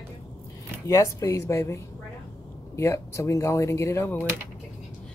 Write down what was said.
Yes, please, baby. Right now? Yep, so we can go ahead and get it over with. Okay.